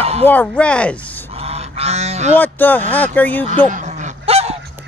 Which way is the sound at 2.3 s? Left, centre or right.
Centre.